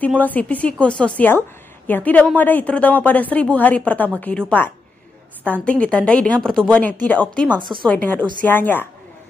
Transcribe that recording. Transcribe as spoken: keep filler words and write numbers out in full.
Stimulasi psikososial yang tidak memadai terutama pada seribu hari pertama kehidupan. Stunting ditandai dengan pertumbuhan yang tidak optimal sesuai dengan usianya.